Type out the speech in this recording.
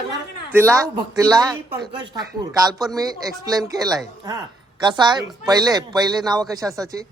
तिला तिला पंकज ठाकूर. काल पण मी एक्सप्लेन केलाय. हा. कसं आहे, पहिले पहिले नाव कशी असायची?